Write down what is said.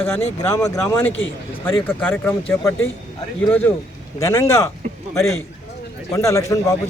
కానీ గ్రామ గ్రామానికి మరి యొక్క కార్యక్రమం చేపట్టి ఈరోజు ఘనంగా మరి కొండ లక్ష్మణ్ బాపూజీ.